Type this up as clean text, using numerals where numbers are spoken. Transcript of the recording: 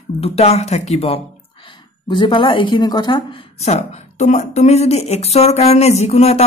দুটা থাকিব। বুজি পালা এইখিনি কথা? চাওক, তুমি যদি এক্সৰ কাৰণে যিকোনো এটা